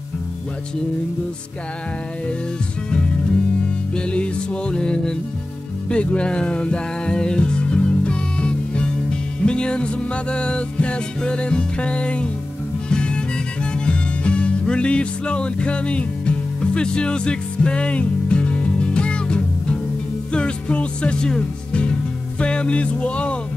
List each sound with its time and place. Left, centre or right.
3.9 s music: centre
22.4 s speech: centre